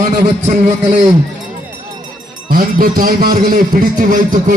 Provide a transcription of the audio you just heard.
மாணவ செல்வங்களை, அன்பு தாய்மார்களை பிடித்து வைத்துக்.